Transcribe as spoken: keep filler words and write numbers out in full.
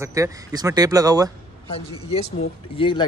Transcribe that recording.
सकते हैं। इसमें टेप लगा हुआ है। हाँ जी, ये स्मोक, ये।